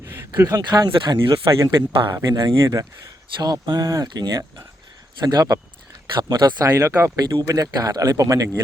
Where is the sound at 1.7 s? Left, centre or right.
Right.